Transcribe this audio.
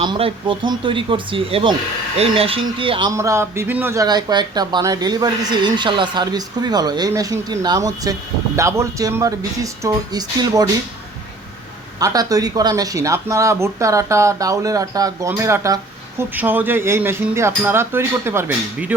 আমরাই প্রথম তৈরি করছি এবং এই মেশিনটি আমরা বিভিন্ন জায়গায় কয়েকটা বানায় ডেলিভারি দিয়েছি। ইনশাল্লাহ সার্ভিস খুবই ভালো। এই মেশিনটির নাম হচ্ছে ডাবল চেম্বার বিশিষ্ট স্টিল বডি আটা তৈরি করা মেশিন। আপনারা ভুট্টার আটা, ডাউলের আটা, গমের আটা খুব সহজে এই মেশিন দিয়ে আপনারা তৈরি করতে পারবেন। ভিডিও।